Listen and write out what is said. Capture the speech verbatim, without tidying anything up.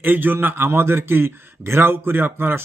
এই জন্য আমাদেরকেই ঘেরাও করে আপনারা।